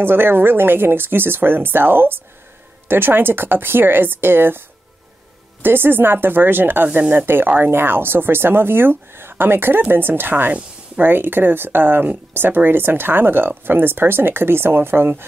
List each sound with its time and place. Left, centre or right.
0.0 s speech: right